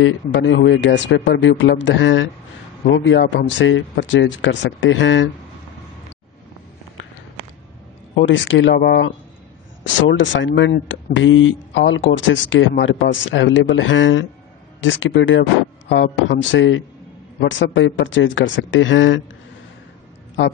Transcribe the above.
बने हुए gas paper भी उपलब्ध हैं, वो भी आप हमसे परचेज कर सकते हैं। और इसके अलावा सोल्ड असाइनमेंट भी ऑल कोर्सेज़ के हमारे पास अवेलेबल हैं, जिसकी PDF आप हमसे व्हाट्सएप पर परचेज कर सकते हैं। आप।